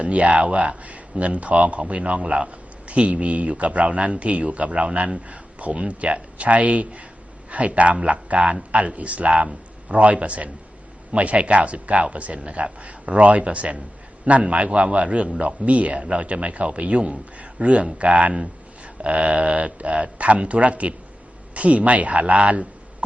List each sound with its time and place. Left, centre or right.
0.0 s a man's voice: right